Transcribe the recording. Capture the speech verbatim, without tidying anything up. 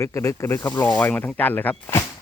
ดึกกระดึกกระดึกครับลอยมาทั้งจันเลยครับ